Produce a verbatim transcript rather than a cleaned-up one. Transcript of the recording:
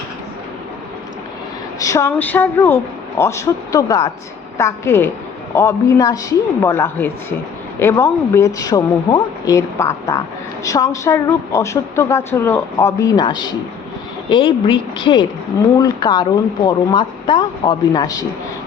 সংসাররূপ অশ্বত্থ গাছ, তাকে অবিনাশী বলা হয়েছে এবং বেদসমূহ এর পাতা। সংসাররূপ অশ্বত্থ গাছ হলো অবিনাশী। এই বৃক্ষের মূল কারণ পরমাত্মা অবিনাশী।